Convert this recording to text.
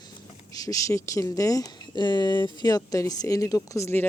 Şu şekilde fiyatları ise 59 lira.